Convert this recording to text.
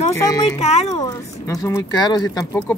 No son muy caros. No son muy caros y tampoco.